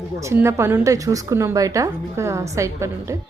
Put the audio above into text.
చిన్న పని ఉంటే చూసుకున్నాం బయట, ఒక సైట్ పని ఉంటే.